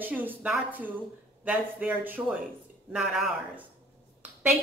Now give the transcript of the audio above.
Choose not to, that's their choice, not ours. Thank